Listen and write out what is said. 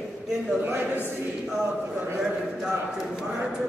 In the legacy of the Reverend Dr. Martha.